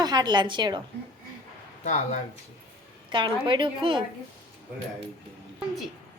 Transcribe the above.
હાડલા છેડો. તા લાગશે. કાણું પડ્યું ખું. ભલે આવી ગયું. સમજી.